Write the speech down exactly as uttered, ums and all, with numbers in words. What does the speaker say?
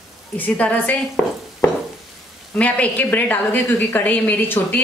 इसी तरह से मैं यहाँ पे एक एक ब्रेड डालूंगी क्योंकि कढ़ाई मेरी छोटी।